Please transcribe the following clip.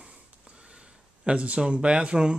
Has its own bathroom.